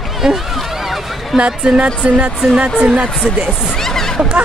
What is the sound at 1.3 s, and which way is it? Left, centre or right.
Speech, right.